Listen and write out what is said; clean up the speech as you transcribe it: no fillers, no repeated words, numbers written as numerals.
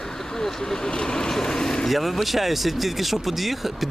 Такого, що не було. Я вибачаюся, я тільки що під'їхав.